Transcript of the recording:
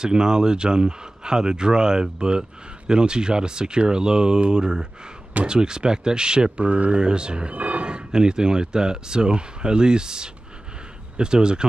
Knowledge on how to drive, but they don't teach you how to secure a load or what to expect at shippers or anything like that. So at least if there was a